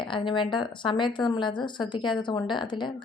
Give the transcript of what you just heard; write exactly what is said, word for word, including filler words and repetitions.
അതിന് വേണ്ട സമയത്ത് നമ്മളത് ശ്രദ്ധിക്കാത്തത് കൊണ്ട് അതിൽ.